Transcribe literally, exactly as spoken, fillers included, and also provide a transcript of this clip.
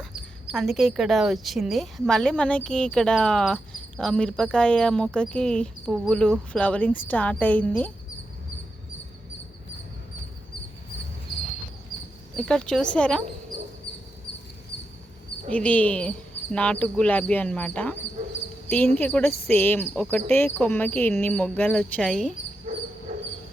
అందుకే ఇక్కడ వచ్చింది. మళ్ళీ మనకి ఇక్కడ మిరపకాయ మొక్కకి పువ్వులు ఫ్లవరింగ్ స్టార్ట్ అయింది. ఇక్కడ చూసారా, ఇది నాటు గులాబీ అన్నమాట. దీనికి కూడా సేమ్ ఒకటే కొమ్మకి ఇన్ని మొగ్గలు వచ్చాయి.